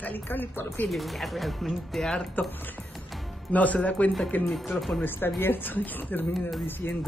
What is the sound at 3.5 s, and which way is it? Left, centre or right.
Speech, left.